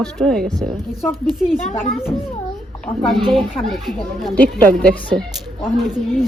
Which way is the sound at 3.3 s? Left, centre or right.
Centre.